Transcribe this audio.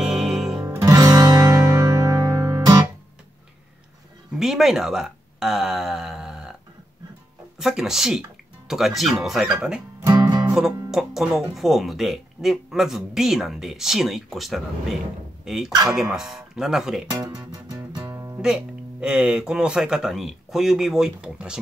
B マイナーは、さっきの C とか G の押さえ方ね。このフォームで、まず B なんで C の1個下なんで、1個下げます。7フレ。で、この押さえ方に小指を1本足し